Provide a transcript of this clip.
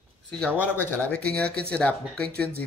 Xin chào các bác đã quay trở lại với kênh xe đạp, một kênh chuyên.